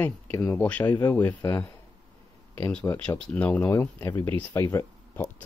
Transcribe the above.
Okay, give them a wash over with Games Workshop's Nuln Oil, everybody's favourite pot